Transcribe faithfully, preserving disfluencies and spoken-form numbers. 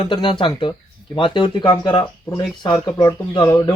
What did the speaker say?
तंत्रज्ञान सांगतं की मातीवरती काम करा, पूर्ण एक सारखं प्लॉट तुमचा.